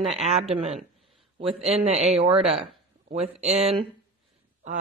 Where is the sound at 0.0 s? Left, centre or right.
Right.